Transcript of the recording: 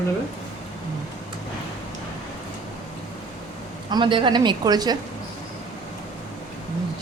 আমাদের এখানে মেঘ করেছে।